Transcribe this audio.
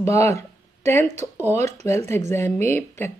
बार 10th और 12th exam में